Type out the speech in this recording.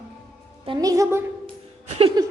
તને નહીં ખબર?